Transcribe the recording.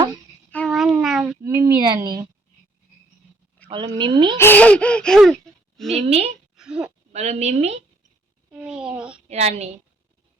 আমার নাম মিমি রানী। বলো মিমি, মিমি, বলো মিমি রানী।